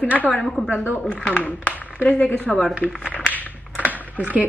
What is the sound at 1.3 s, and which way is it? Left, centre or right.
Speech, left.